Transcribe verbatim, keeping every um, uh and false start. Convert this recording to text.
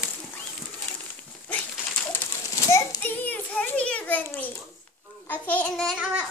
This thing is heavier than me. Okay, and then I'm gonna